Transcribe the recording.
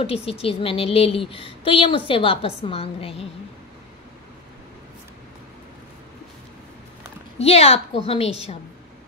छोटी सी चीज़ मैंने ले ली तो ये मुझसे वापस मांग रहे हैं। ये आपको हमेशा।